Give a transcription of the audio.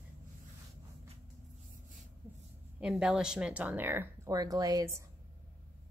embellishment on there or a glaze.